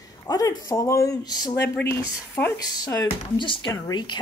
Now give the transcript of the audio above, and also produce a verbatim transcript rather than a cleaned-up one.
I don't follow celebrities, folks, so I'm just gonna recap.